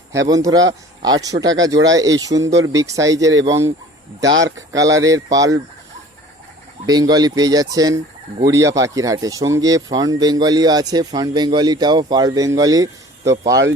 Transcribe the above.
হ্যাঁ বন্ধুরা, 800 টাকা জোড়ায় এই সুন্দর বিগ সাইজের এবং ডার্ক কালারের পার্ল বেঙ্গলি পেয়ে যাচ্ছেন গড়িয়া পাখির হাটে। সঙ্গে ফ্রন্ট বেঙ্গলিও আছে, ফ্রন্ট বেঙ্গলিটাও পার্ল বেঙ্গলি। তো পার্ল।